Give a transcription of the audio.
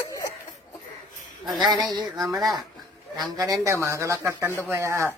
അവസാനം ഈ നമ്മുടെ ശങ്കരന്റെ മകളെ കട്ടണ്ട് പോയ.